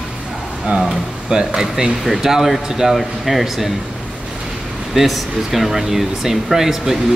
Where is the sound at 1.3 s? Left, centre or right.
Centre.